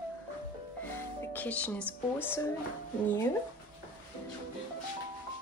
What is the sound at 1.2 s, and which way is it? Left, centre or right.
Speech, centre.